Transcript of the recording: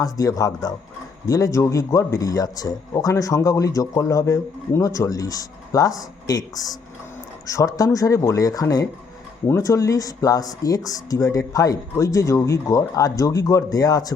5 দিয়ে ভাগ দাও, দিলে যৌগিক গড় বেরিয়ে যাচ্ছে। ওখানে সংখ্যাগুলি যোগ করলে হবে 39 প্লাস এক্স। শর্তানুসারে বলে এখানে 39 plus x divided 5, ওই যে যৌগিক গড়, আর যৌগিক গড় দেয়া আছে।